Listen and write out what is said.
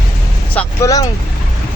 Sakto lang.